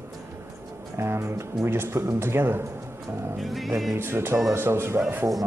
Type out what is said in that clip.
And we just put them together. Then we sort of told ourselves about a fortnight.